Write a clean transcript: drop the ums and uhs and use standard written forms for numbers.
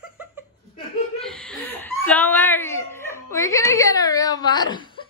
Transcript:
Don't worry. We're gonna get a real bottle.